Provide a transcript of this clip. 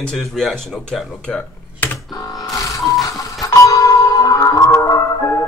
Into this reaction, no cap, no cap.